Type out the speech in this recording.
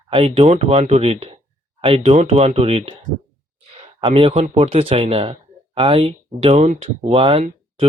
I don't want to read. I don't want to read. আমি এখন পড়তে চাই না। I don't want to.